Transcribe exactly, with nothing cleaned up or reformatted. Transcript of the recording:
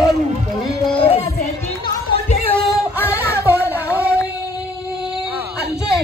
Ẹsẹ̀ kí náà mo dé o, alákọ̀ọ́lá orin. Àlùjọ.